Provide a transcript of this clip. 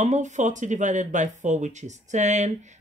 Normal 40 divided by 4, which is 10.